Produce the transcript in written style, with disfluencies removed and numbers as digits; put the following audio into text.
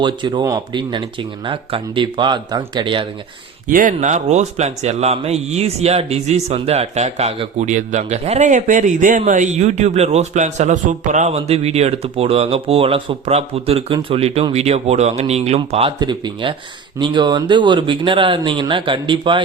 வச்சிரும் அப்படின்னு நினச்சிங்கன்னா கண்டிப்பாக அதுதான் கிடையாதுங்க. ஏன்னா ரோஸ் பிளான்ட்ஸ் எல்லாமே ஈஸியாக டிசீஸ் வந்து அட்டாக் ஆகக்கூடியது தாங்க. நிறைய பேர் இதே மாதிரி யூடியூப்ல ரோஸ் பிளான்ட்ஸ் எல்லாம் சூப்பராக வந்து வீடியோ எடுத்து போடுவாங்க, பூவெல்லாம் சூப்பராக பூத்துருக்குன்னு சொல்லிட்டும் வீடியோ போடுவாங்க. நீங்களும் பார்த்துருப்பீங்க. நீங்கள் வந்து ஒரு பிகினராக இருந்தீங்கன்னா கண்டிப்பாக